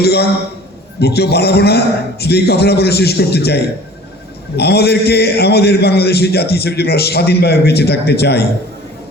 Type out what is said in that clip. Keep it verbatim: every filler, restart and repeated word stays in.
বন্ধুগণ, বক্তব্য বাড়াবো না, শুধু এই কথাটা বলে শেষ করতে চাই। আমাদেরকে আমাদের বাংলাদেশের জাতি হিসেবে যে আমরা স্বাধীনভাবে বেঁচে থাকতে চাই।